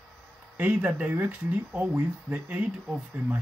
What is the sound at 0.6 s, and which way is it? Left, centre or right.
Speech, centre.